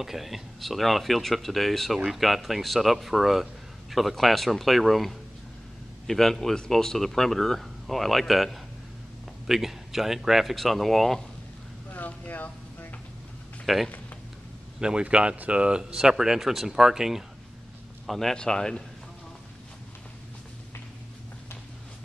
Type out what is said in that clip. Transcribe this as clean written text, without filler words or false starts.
Okay, so they're on a field trip today, so we've got things set up for a sort of a classroom playroom event with most of the perimeter. Oh, I like that. Big giant graphics on the wall. Well, yeah. Okay. And then we've got separate entrance and parking on that side.